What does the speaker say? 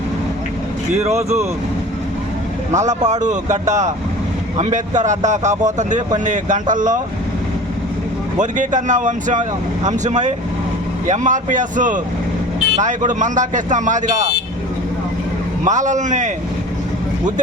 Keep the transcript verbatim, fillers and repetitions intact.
ఈరోజు నల్లపాడు గడ్డ అంబేద్కర్ అడ్డా కాబోతుంది. కొన్ని గంటల్లో వర్గీకరణ వంశ అంశమై ఎంఆర్పిఎస్ నాయకుడు మందకృష్ణ మాదిగ మాలల్ని.